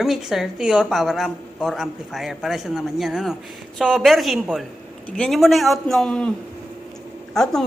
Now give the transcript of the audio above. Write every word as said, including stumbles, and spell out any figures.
Mixer to your power amp or amplifier. Parehas naman yan, ano. So, very simple. Tignan nyo muna yung out nung out ng.